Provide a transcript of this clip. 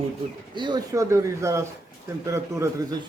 Тут. І ось що дивлюсь, зараз температура 36.